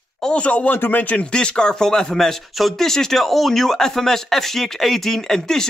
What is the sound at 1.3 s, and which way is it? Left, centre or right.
Speech, left.